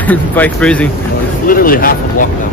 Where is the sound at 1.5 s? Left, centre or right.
Left.